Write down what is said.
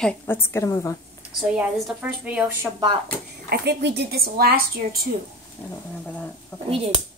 Okay, let's get a move on. So yeah, this is the first video, Shabbat. I think we did this last year too. I don't remember that. Okay. We did.